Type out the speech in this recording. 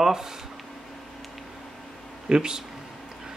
Off. Oops.